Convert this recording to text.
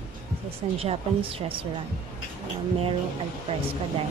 Sa isang Japanese restaurant na merong alfresco dining.